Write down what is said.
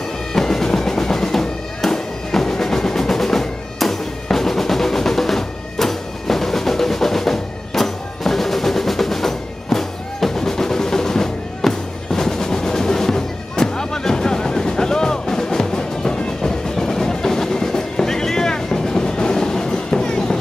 آ بندے نوں۔ ہیلو۔ نکلیے۔